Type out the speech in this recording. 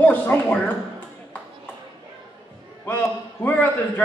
Or somewhere. Well, whoever out there's.